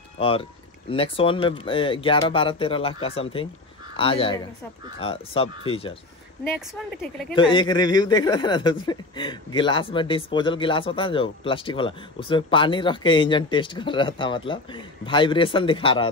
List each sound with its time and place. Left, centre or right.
0.2 s speech: left
6.5 s speech: centre
7.3 s speech: left